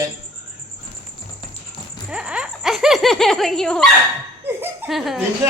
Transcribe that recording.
ഇറങ്ങി. നിന്നെ.